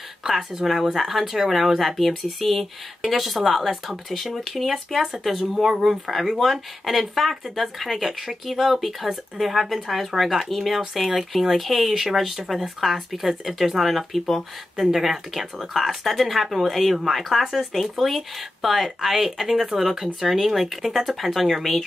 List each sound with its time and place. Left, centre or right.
0.2 s speech: centre
1.2 s speech: centre
2.2 s speech: centre
14.8 s speech: centre
17.4 s speech: centre
17.7 s speech: centre